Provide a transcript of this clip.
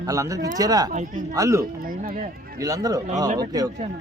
వాళ్ళందరికి ఇచ్చారా? వాళ్ళు వీళ్ళందరూ? Okay okay.